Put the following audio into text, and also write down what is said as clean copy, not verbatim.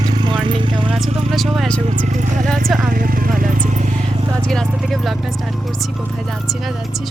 Morning, কেমন আছো তোমরা সবাই? আশা করছি খুব ভালো আছো, আমিও খুব ভালো আছি। তো আজকে রাস্তা থেকে ব্লগটা স্টার্ট করছি, কোথায় যাচ্ছি না যাচ্ছি।